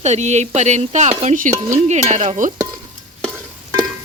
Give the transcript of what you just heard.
तरी येईपर्यंत आपण शिजवून घेणार आहोत.